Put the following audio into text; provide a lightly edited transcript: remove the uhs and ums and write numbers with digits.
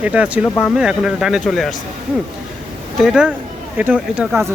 এটা ছিল বামে, এখন এটা ডানে চলে আসছে। তো এটার কাজ।